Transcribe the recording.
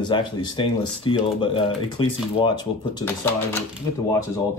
Is actually stainless steel, but Ecclissi watch we'll put to the side. We'll get the watches all